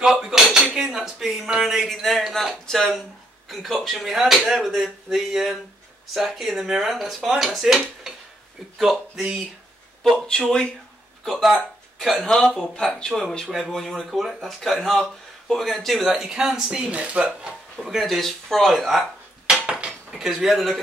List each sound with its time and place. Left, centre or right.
0.0 s dishes: centre
0.9 s a woman's voice: centre
10.1 s speech: centre
11.2 s speech: centre
12.1 s speech: centre
16.3 s a woman's voice: centre
17.7 s speech: centre
19.6 s cutlery: centre
20.2 s speech: centre